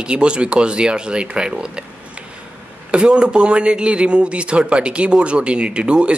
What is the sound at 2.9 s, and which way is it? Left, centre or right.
Speech, right.